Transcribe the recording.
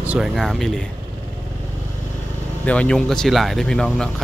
สวยงามอีหลี แต่ว่ายุงก็สิหลายเด้อพี่น้องเนาะ.